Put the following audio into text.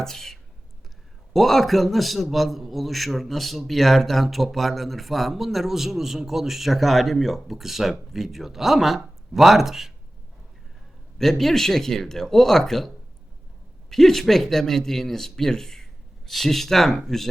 O akıl nasıl oluşur, nasıl bir yerden toparlanır falan, bunları uzun uzun konuşacak halim yok bu kısa videoda ama vardır. Ve bir şekilde o akıl hiç beklemediğiniz bir sistem üzerinde.